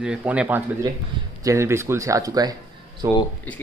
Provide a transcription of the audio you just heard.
4:45 बज रहे, चैनल भी स्कूल से आ चुका है। सो इसकी।